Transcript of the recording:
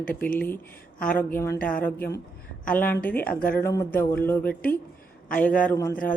అంటే పిల్లి, ఆరోగ్యం అంటే ఆరోగ్యం. అలాంటిది ఆ గరుడ ముద్ద ఒళ్ళో పెట్టి అయ్యగారు మంత్రాలు.